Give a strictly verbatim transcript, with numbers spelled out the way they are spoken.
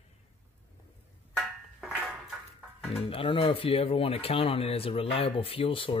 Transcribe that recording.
And I don't know if you ever want to count on it as a reliable fuel source.